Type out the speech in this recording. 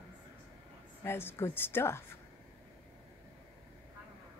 That's good stuff.